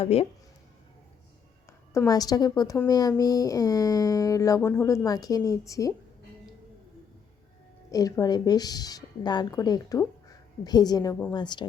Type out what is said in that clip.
হবে। তো মাছটাকে প্রথমে আমি লবণ হলুদ মাখিয়ে নিচ্ছি। এরপরে বেশ লাল করে একটু ভেজে নেব মাছটা।